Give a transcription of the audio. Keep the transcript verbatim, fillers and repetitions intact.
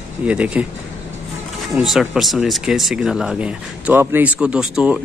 ये देखें, उनसठ परसेंट इसके सिग्नल आ गए हैं। तो आपने इसको दोस्तों।